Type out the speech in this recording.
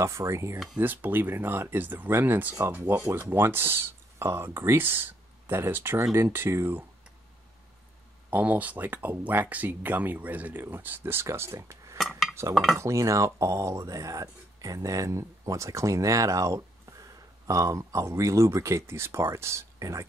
Stuff right here. This, believe it or not, is the remnants of what was once grease that has turned into almost like a waxy gummy residue. It's disgusting. So I want to clean out all of that, and then once I clean that out, I'll relubricate these parts, and I